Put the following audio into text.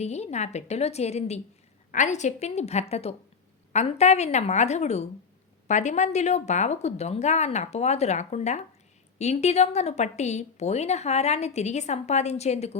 తిరిగి నా పెట్టెలో చేరింది అని చెప్పింది భర్తతో. అంతా విన్న మాధవుడు 10 మందిలో బావకు దొంగ అన్న అపవాదు రాకుండా ఇంటి దొంగను పట్టి పోయిన హారాన్ని తిరిగి సంపాదించేందుకు.